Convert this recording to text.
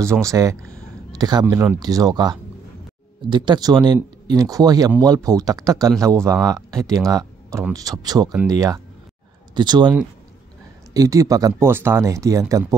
Zawng se te kha min rawn ti zawk a. Dik tak chuanin inkhua hi a mualpho tak tak kan hlo avanga hetianga rawn chhawp chhuak an ni a. Tichuan YouTube ah kan post ta a ni tihian kan post.